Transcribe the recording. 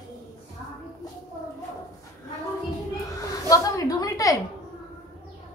কত minute? 2 minute time.